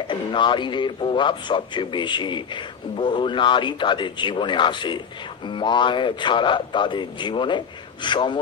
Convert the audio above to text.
নারীদের প্রভাব সবচেয়ে বেশি। বহু নারী তাদের জীবনে আসে, মা ছাড়া তাদের জীবনে।